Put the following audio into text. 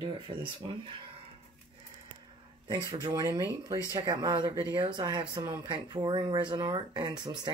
Do it for this one. Thanks for joining me. Please check out my other videos. I have some on paint pouring, resin art, and some